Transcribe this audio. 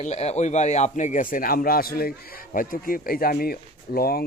ওই বাড়ি আপনি গেছেন, আমরা আসলে হয়তো কি এই যে আমি লং।